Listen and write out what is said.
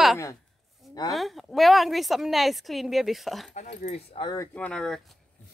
Huh? We want grease something nice, clean baby for. I not grease. I work, you wanna work.